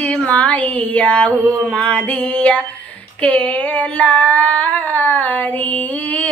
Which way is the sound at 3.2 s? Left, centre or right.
Left.